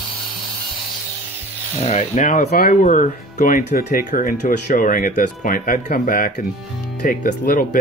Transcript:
All right, now if I were going to take her into a show ring at this point, I'd come back and take this little bit.